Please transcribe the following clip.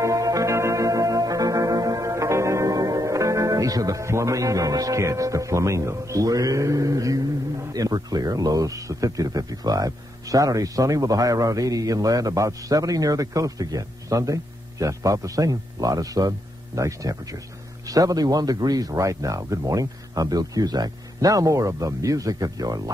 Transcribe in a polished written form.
These are the Flamingos, kids, the Flamingos. When you... In for clear, lows 50 to 55. Saturday, sunny with a high around 80 inland, about 70 near the coast again. Sunday, just about the same. A lot of sun, nice temperatures. 71 degrees right now. Good morning. I'm Bill Cusack. Now more of the music of your life.